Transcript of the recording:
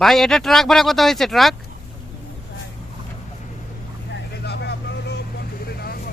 ভাই, এটা ট্রাক ভাড়া কত হয়েছে? ট্রাক?